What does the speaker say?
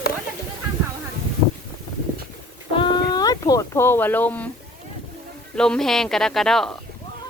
ป๊าดโพดโพว่าลม ลมแห้งกระดกกระเดาะ